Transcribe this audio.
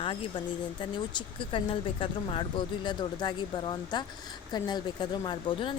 ಬಂದಿದೆ ಅಂತ. ನೀವು ಚಿಕ್ಕ ಕಣ್ಣಲ್ಲಿ ಬೇಕಾದರೂ ಮಾಡ್ಬೋದು, ಇಲ್ಲ ದೊಡ್ಡದಾಗಿ ಬರೋ ಅಂಥ ಕಣ್ಣಲ್ಲಿ ಬೇಕಾದರೂ ಮಾಡ್ಬೋದು. ನಾನು.